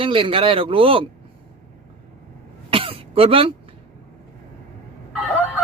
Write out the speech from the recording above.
ยังเล่นก็ได้ดอกลูก กดเบิ้ง